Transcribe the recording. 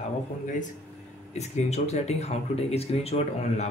Lava phone guys. Screenshot setting, how to take a screenshot on Lava.